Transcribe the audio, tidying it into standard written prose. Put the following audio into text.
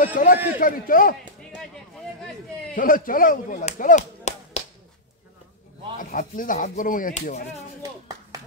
চলো চলো চলো চলো চলো চলো। হাত হাত গরম হয়ে যাচ্ছে এবার।